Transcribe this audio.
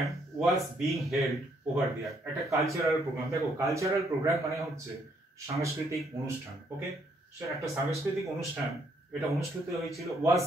Was being held over there. একটা cultural programme. দেখো, cultural programme মানে হচ্ছে সাংস্কৃতিক অনুষ্ঠান। ওকে, সে একটা সাংস্কৃতিক অনুষ্ঠান এটা অনুষ্ঠিত হয়েছিল, ওয়াজ।